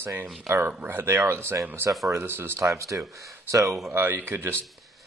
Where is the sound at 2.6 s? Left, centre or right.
Right.